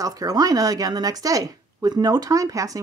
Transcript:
South Carolina again the next day, with no time passing.